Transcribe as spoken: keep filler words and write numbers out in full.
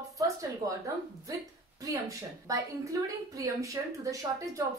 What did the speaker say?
First algorithm with preemption. By including preemption to the shortest job